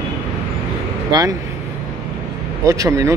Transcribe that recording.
Van 8 minutos.